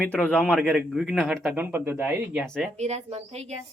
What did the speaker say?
મિત્રો, જો અમારા ઘરે વિઘ્નહર્તા ગણપતિ દાદા આવી ગયા છે. બિરાજમાન થઈ ગયા.